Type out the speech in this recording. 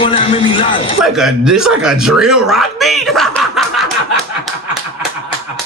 It's like a drill rock beat.